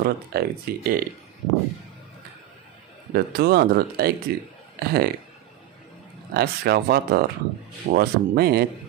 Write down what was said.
288. The 288 excavator was made.